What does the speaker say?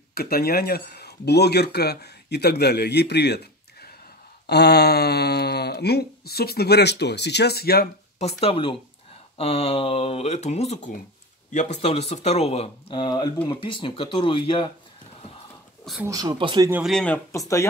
Котоняня, блогерка и так далее. Ей привет. Ну, собственно говоря, что? Сейчас я поставлю эту музыку, я поставлю со второго альбома песню, которую я слушаю в последнее время постоянно.